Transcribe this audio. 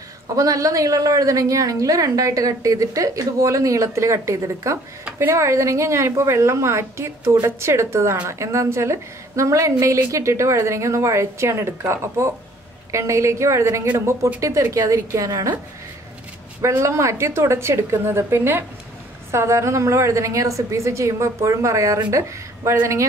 അപ്പോൾ നല്ല നീളമുള്ള വഴുതനങ്ങയാണെങ്കിൽ രണ്ടായിട്ട് കട്ട് ചെയ്തിട്ട് ഇതുപോലെ നീളത്തിൽ കട്ട് ചെയ്തെടുക്കാം. പിന്നെ വഴുതനങ്ങ ഞാനിപ്പോൾ വെള്ളം മാറ്റി തുടച്ചെടുത്തതാണ്. എന്താണെന്ന് വെച്ചാൽ നമ്മൾ എണ്ണയിലേക്ക് ഇട്ടിട്ട് വഴുതനങ്ങ ഒന്ന് വഴറ്റിയാണ് എടുക്കുക. അപ്പോൾ എണ്ണയിലേക്ക് വഴുതനങ്ങ ഇടുമ്പോൾ പൊട്ടിത്തെറിക്കാതിരിക്കാനാണ് വെള്ളം മാറ്റി തുടച്ചെടുക്കുന്നത്. പിന്നെ സാധാരണ നമ്മൾ വഴുതനങ്ങ റെസിപ്പീസ് ചെയ്യുമ്പോൾ എപ്പോഴും പറയാറുണ്ട് വഴുതനങ്ങ